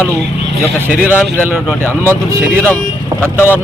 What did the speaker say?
ఈ యొక్క శరీరానికి తగిలినటువంటి హనుమంతుని శరీరం రక్తవర్ణం.